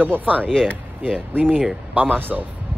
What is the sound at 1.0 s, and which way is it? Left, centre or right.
Speech, right.